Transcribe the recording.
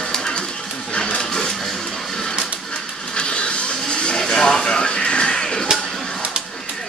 Seems like he misses it in there. Watch out, watch out.